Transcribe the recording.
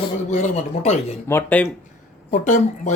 വേറെ മാറ്റം, മുട്ട കഴിക്കാൻ. മുട്ടയും. മുട്ടയും.